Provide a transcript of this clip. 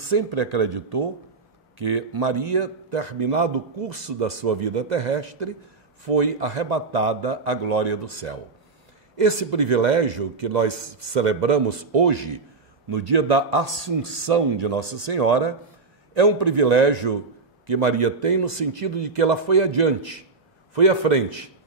Sempre acreditou que Maria, terminado o curso da sua vida terrestre, foi arrebatada à glória do céu. Esse privilégio que nós celebramos hoje, no dia da Assunção de Nossa Senhora, é um privilégio que Maria tem no sentido de que ela foi adiante, foi à frente.